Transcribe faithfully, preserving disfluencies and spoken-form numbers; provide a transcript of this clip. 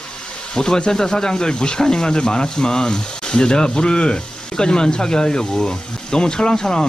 오토바이 센터 사장들 무식한 인간들 많았지만 이제 내가 물을 여기까지만 차게 하려고. 너무 찰랑찰랑.